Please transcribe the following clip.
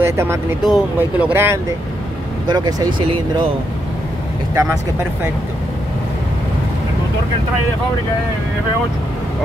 De esta magnitud, un vehículo grande, creo que 6 cilindros está más que perfecto. El motor que él trae de fábrica es V8.